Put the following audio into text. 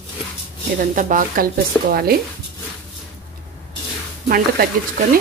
ఇదంతా బాగా కలిపేసుకోవాలి. మంట తగ్గించుకొని.